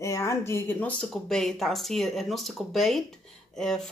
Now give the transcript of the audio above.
عندي نص كوباية عصير، نص كوباية.